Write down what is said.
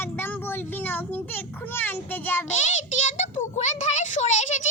একদম বলবি না, ও কিন্তু এক্ষুনি আনতে যাবে। এই তুই এত পুকুরের ধারে সরে এসেছিস।